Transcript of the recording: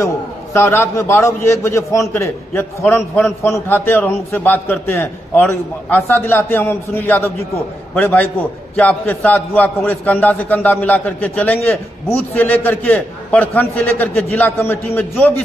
हो, रात में 12 बजे 1 बजे फोन करे या फौरन फौरन फोन उठाते हैं और हम उनसे बात करते हैं और आशा दिलाते हैं हम सुनील यादव जी को, बड़े भाई को, कि आपके साथ युवा कांग्रेस कंधा से कंधा मिला करके चलेंगे। बूथ से लेकर के प्रखंड से लेकर के जिला कमेटी में जो भी।